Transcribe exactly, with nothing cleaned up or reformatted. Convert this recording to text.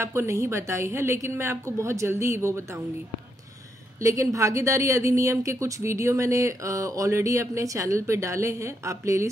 आपको नहीं बताई है, लेकिन मैं आपको बहुत जल्दी वो बताऊंगी। लेकिन भागीदारी अधिनियम के कुछ वीडियो मैंने ऑलरेडी अपने चैनल पे डाले हैं, आप प्लेलिस्ट।